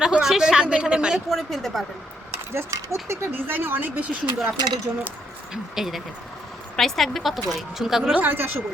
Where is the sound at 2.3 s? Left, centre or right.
Right.